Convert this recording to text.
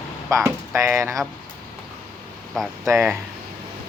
ปากแต่นะครับ ปากแต่